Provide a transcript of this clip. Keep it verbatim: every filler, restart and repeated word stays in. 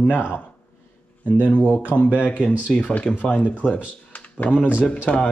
Now, and then we'll come back and see if I can find the clips. But I'm gonna zip tie.